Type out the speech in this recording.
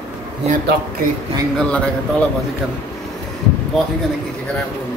यहाँ टक्कै एङ्गल लगाएको तल बसिकन बसिकन खिचेको राम्रो।